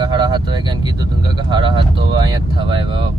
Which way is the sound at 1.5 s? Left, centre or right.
Centre.